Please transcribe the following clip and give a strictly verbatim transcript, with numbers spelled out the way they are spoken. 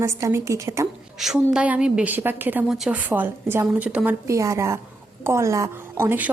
নাস্তা আমি কী খেতাম? সন্ধ্যায় আমি বেশিরভাগ খেতাম হচ্ছে ফল, যেমন হচ্ছে তোমার পেয়ারা, কলা, অনেক।